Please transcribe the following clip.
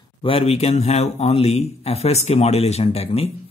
where we can have only FSK modulation technique.